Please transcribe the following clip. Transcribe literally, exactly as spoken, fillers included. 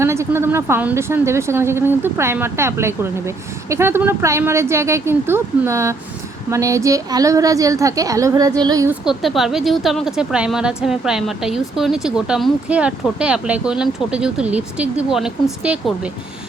যেখানে যেখানে তোমরা ফাউন্ডেশন দেবে সেখানে সেখানে কিন্তু প্রাইমারটা অ্যাপ্লাই করে নেবে। এখানে তোমরা প্রাইমারের জায়গায় কিন্তু মানে যে aloe vera gel থাকে, অ্যালোভেরা জেলও ইউজ করতে পারবে। যেহেতু আমার কাছে প্রাইমার আছে, আমি প্রাইমারটা ইউজ করে নিচ্ছি। গোটা মুখে আর ঠোঁটে অ্যাপ্লাই করে নিলাম। ঠোঁটে যেহেতু লিপস্টিক দিব, অনেকক্ষণ স্টে করবে।